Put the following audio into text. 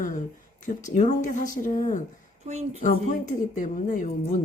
귀엽지? 요런 게 사실은 포인트지. 포인트이기 때문에 요 문.